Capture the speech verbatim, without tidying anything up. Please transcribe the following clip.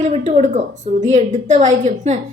വിട്ടുകൊടുക്കോ? ശ്രുതി എടുത്ത വായിക്കും.